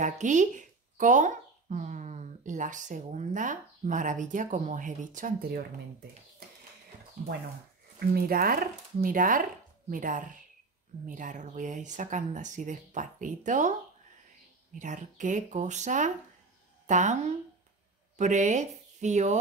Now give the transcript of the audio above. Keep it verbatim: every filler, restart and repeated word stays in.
Aquí con mmm, la segunda maravilla, como os he dicho anteriormente. Bueno, mirar, mirar, mirar, mirar, os lo voy a ir sacando así despacito. Mirar qué cosa tan preciosa.